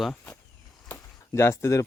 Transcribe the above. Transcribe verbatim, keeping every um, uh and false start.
जास्त जर.